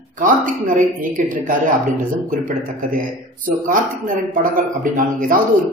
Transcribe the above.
கார்த்திக் நரேன் இயக்கிட்டு இருக்காரு அப்படின்றதும் குறிப்பிடத்தக்கது. ஸோ கார்த்திக் நரேன் படங்கள் அப்படின்னாலும் ஏதாவது ஒரு